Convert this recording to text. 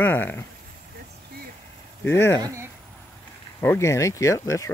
Right. That's cheap. Yeah. Organic. Organic, yep, that's right.